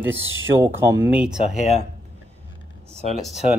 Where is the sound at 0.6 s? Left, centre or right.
Centre.